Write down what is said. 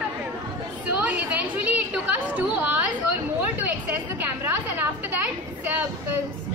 So eventually it took us 2 hours or more to access the cameras, and after that